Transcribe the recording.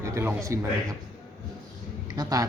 เดี๋ยวจะลองชิมแล้วนะครับ หน้าตา